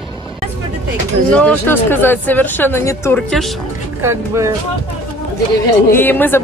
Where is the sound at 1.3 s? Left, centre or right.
Centre.